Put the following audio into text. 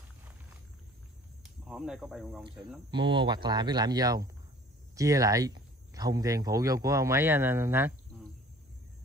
Hôm nay có bầy ngồng xịn lắm. Mua hoặc là biết làm gì không? Chia lại hùng tiền phụ vô của ông ấy anh hả? Ừ.